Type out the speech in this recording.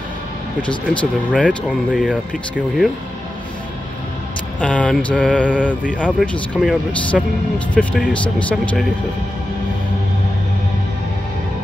Which is into the red on the peak scale here. And the average is coming out about 750, 770.